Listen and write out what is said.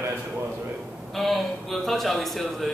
It was, right? Well, Coach always tells us.